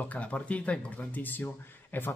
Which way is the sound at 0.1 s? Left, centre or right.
Left.